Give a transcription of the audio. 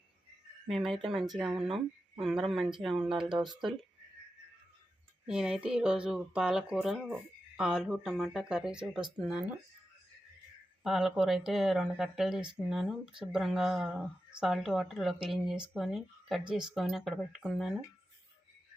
మేమైతే మంచిగా ఉన్నాం, అందరం మంచిగా ఉండాలి దోస్తులు. నేనైతే ఈరోజు పాలకూర ఆలు టమాటా కర్రీ చూపిస్తున్నాను. పాలకూర అయితే 2 కట్టలు తీసుకున్నాను. శుభ్రంగా సాల్ట్ వాటర్లో క్లీన్ చేసుకొని కట్ చేసుకొని అక్కడ పెట్టుకున్నాను.